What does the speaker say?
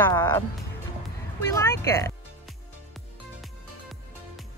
Job. We like it.